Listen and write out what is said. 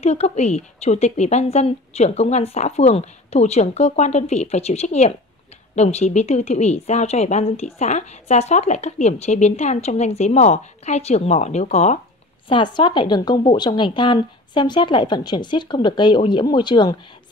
Thư cấp ủy, chủ tịch Ủy ban dân, trưởng công an xã phường, thủ trưởng cơ quan đơn vị phải chịu trách nhiệm. Đồng chí Bí thư Thị ủy giao cho Ủy ban dân thị xã rà soát lại các điểm chế biến than trong ranh giới mỏ, khai trường mỏ nếu có. Rà soát lại đường công vụ trong ngành than, xem xét lại vận chuyển xít không được gây ô nhiễm môi trường.